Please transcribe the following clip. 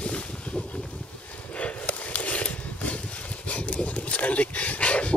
Wahrscheinlich.